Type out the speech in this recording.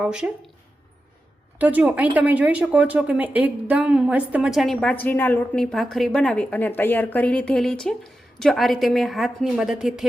આવશે. તો જો, અહીં તમે જોઈ શકો છો કે મેં એકદમ મસ્ત મજાની બાજરીના લોટની ભાખરી બનાવી અને તૈયાર કરી લીધેલી છે. જો, આ રીતે મેં હાથની મદદથી.